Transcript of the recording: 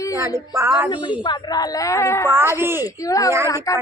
அடி பாவி. பண்றாளே. அடி பாவி. இவ்வளவு நீ ஏன்டி?